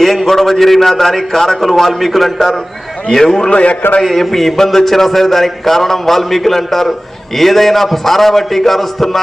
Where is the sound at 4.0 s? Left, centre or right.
Centre.